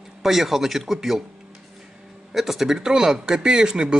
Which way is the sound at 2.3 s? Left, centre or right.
Centre.